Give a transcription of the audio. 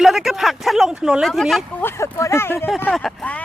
แล้วก็ผลักฉันลงถนนเลยทีนี้ กลัวกลัวได้เดินได้ไป